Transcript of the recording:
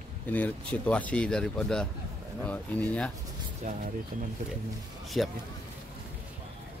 Ini situasi daripada ininya. Cari teman ketemu. Siap ya.